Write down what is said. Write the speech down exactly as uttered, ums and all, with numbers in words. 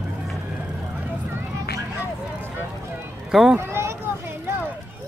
¿Cómo? Yo le digo hello.